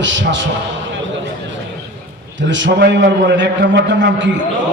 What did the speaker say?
শাসন। তাহলে সবাই এবার বলেন, এক নম্বরটার নাম কি?